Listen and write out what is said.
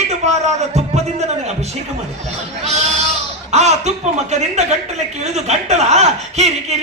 ಬಾರಾದ ತುಪ್ಪದಿಂದ ನನಗೆ ಅಭಿಷೇಕ ಮಾಡಿದ್ದಾರೆ. ಆ ತುಪ್ಪ ಮಖದಿಂದ ಗಂಟಲಕ್ಕೆ ಇಳಿದು ಗಂಟಲ ಕಿರಿ ಕಿರಿ.